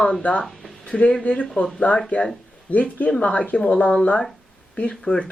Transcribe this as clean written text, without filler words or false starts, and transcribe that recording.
Anda türevleri kodlarken yetkin ve hakim olanlar bir fırtına.